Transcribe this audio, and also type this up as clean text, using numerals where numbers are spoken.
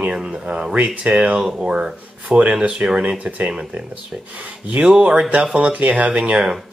In retail or food industry or in entertainment industry. You are definitely having a